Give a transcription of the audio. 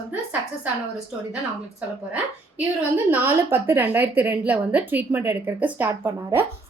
வந்து சக்ஸஸ் ஆன ஒரு ஸ்டோரி தான் நான் உங்களுக்கு சொல்ல போகிறேன். இவர் வந்து 4/10/2002 வந்து ட்ரீட்மெண்ட் எடுக்கிறதுக்கு ஸ்டார்ட் பண்ணார்.